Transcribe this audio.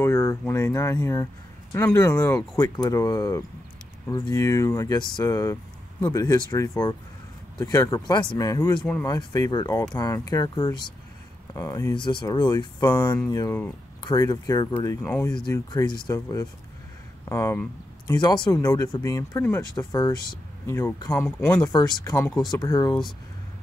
Sawyer 189 here, and I'm doing a little quick little review, I guess, a little bit of history for the character Plastic Man, who is one of my favorite all-time characters. He's just a really fun, creative character that you can always do crazy stuff with. He's also noted for being pretty much the first, you know, one of the first comical superheroes.